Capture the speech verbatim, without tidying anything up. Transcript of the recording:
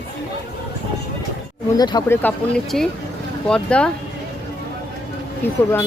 বন্ধু, ঠাকুরের কাপড় নিচ্ছি, পর্দা, কী করবো।